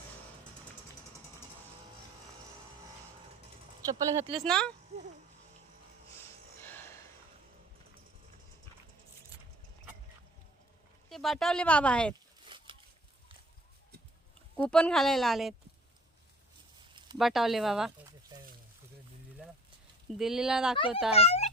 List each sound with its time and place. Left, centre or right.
3.8 s speech: centre
4.4 s speech: centre
6.1 s snort: centre
11.1 s speech: centre
12.5 s a sound: centre
14.5 s speech: centre
17.2 s speech: centre
20.1 s speech: centre
20.7 s a child's voice: centre